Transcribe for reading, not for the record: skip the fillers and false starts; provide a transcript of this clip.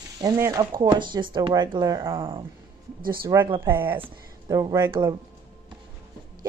And then, of course, just the regular pads, the regular,